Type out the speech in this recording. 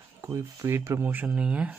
कोई paid promotion नहीं है।